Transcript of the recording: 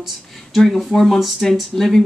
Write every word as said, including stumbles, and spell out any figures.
During a four-month stint living.